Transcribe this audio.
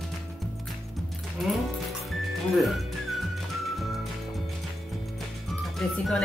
Vamos ver. A princípio é um